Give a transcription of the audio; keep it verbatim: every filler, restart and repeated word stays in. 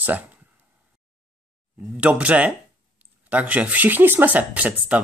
Dobře, takže všichni jsme se představili.